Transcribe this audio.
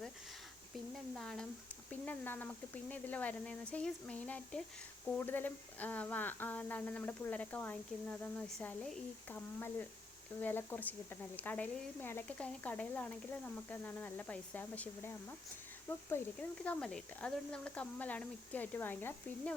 പിന്നെന്താണ്, പിന്നെന്താ നമുക്ക് പിന്നെ ഇതിൽ വരുന്നതെന്ന് വെച്ചാൽ ഈ മെയിനായിട്ട് കൂടുതലും എന്താണ് നമ്മുടെ പിള്ളേരൊക്കെ വാങ്ങിക്കുന്നതെന്ന് വെച്ചാൽ ഈ കമ്മൽ വില കുറച്ച് കിട്ടണല്ലേ. കടയിൽ ഈ മേളയൊക്കെ കഴിഞ്ഞ് കടയിലാണെങ്കിൽ നമുക്ക് എന്താണ് നല്ല പൈസ. പക്ഷേ ഇവിടെ ആകുമ്പം 30 രൂപയ്ക്ക് നമുക്ക് കമ്മൽ കിട്ടും. അതുകൊണ്ട് നമ്മൾ കമ്മലാണ് മിക്കമായിട്ട് വാങ്ങിക്കുന്നത്. പിന്നെ.